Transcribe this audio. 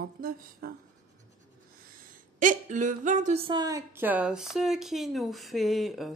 39. Et le 25, ce qui nous fait